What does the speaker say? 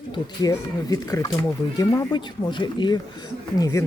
Тут є в відкритому виді, мабуть, може і ні, він.